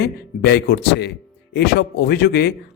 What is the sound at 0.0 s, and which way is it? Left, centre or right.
A man's voice, left.